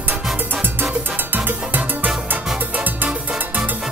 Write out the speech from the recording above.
(no speech)